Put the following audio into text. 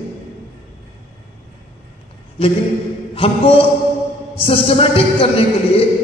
लेकिन हमको सिस्टमेटिक करने के लिए।